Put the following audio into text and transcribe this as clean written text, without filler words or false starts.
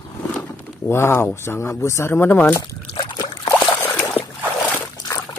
Wow, sangat besar teman-teman.